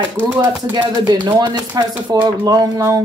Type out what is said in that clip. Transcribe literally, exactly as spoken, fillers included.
Grew up together, been knowing this person for a long, long